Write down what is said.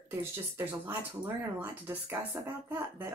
There's a lot to learn and a lot to discuss about that that